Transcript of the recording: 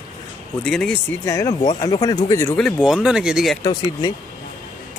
ওদিকে নাকি সিট নেই। আমি বললাম আমি ওখানে ঢুকেছি, ঢুকলে বন্ধ নাকি, এদিকে একটাও সিট নেই।